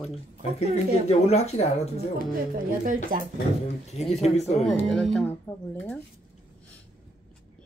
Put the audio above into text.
아니, 그러니까 이제 오늘 확실히 알아두세요. 8장. 되게 재밌어요. 이거. 8장만 풀어볼래요?